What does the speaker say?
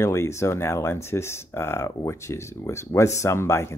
So natalensis, which was some by